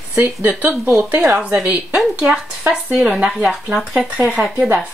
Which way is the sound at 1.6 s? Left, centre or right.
Right.